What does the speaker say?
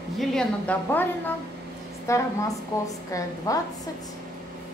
Елена Добарина, Старомосковская, 20.